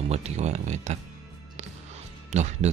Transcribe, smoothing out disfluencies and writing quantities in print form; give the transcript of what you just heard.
Mật thì các bạn phải tắt. Rồi, đầu.